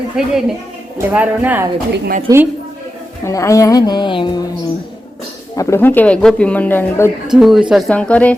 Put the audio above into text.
થઈ જાય ને એટલે વારો ના આવે ઘડીકમાંથી. અને અહીંયા હે ને આપણે શું કહેવાય, ગોપી મંડળ બધું સત્સંગ કરે.